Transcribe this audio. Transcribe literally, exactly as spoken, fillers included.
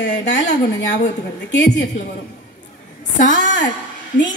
Dialogue ஒன்று ஞாபகத்துக்கு வருது, கேஜிஎஃப்ல வரும். சார் நீங்க.